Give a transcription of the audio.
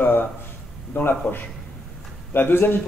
dans l'approche. La deuxième